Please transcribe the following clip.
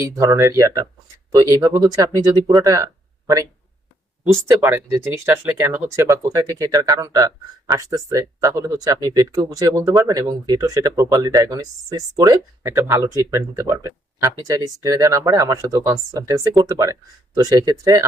ধরনের ইয়াটা। তো এইভাবে হচ্ছে আপনি যদি পুরোটা মানে বুঝতে পারেন যে জিনিসটা আসলে কেন হচ্ছে বা কোথায় থেকে এটার কারণটা আসতেছে, তাহলে হচ্ছে আপনি ভেটকেও বুঝিয়ে বলতে পারবেন এবং ভেটও সেটা প্রপারলি ডায়াগনোসিস করে একটা ভালো ট্রিটমেন্ট দিতে পারবে। আপনি চাইলে স্ক্রিনে দেওয়া নাম্বারে আমার সাথেও কনসালটেন্সি করতে পারেন। তো সেই ক্ষেত্রে।